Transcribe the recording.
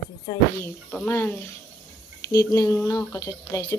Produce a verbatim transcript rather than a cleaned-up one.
ใส่อีกประมาณ ลิตรหนึ่งเนาะก็จะได้